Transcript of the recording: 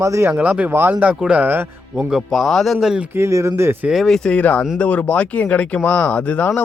மாதிரி அங்கெல்லாம் போய் வாழ்ந்தா கூட உங்கள் பாதங்கள் கீழ் இருந்து சேவை செய்கிற அந்த ஒரு பாக்கியம் கிடைக்குமா? அதுதானே.